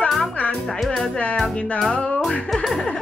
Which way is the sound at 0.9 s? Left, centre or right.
Centre.